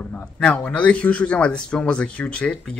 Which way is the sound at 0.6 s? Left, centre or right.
Left.